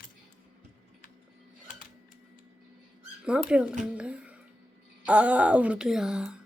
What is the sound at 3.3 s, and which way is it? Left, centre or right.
Speech, centre.